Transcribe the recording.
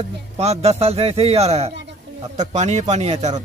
5-10 साल से ऐसे ही आ रहा है, अब तक पानी ही पानी है चारों।